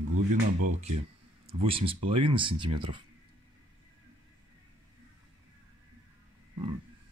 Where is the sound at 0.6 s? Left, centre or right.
Right.